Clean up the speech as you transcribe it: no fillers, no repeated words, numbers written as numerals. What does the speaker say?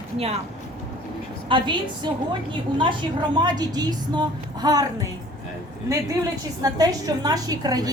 Дня. А він сьогодні у нашій громаді дійсно гарний, не дивлячись на те, що в нашій країні.